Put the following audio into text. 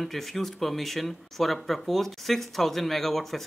Refused permission for a proposed 6,000 megawatt facility.